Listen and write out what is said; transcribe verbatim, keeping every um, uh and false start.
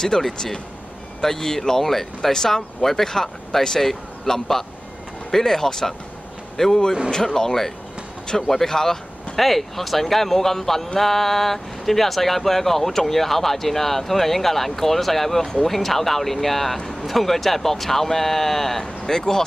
史杜列治，第二朗尼，第三韋碧克，第四林伯。俾你係學神，你會唔會唔出朗尼，出韋碧克啊？嘿，學神梗係冇咁笨啦！知唔知啊？世界盃係一個好重要嘅考牌戰啊！通常英格蘭過咗世界盃，好興炒教練㗎，唔通佢真係搏炒咩？你估學